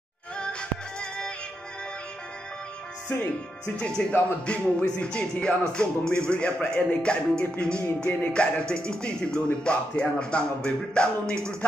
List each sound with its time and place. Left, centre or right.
0.4 s music: centre
3.1 s speech: left
3.7 s music: centre